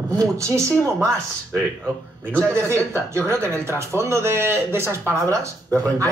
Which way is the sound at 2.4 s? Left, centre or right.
Right.